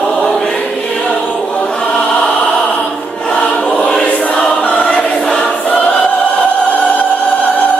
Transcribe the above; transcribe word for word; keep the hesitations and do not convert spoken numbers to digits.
Mến yêu của ta là ngôi sao mãi rạng rỡ.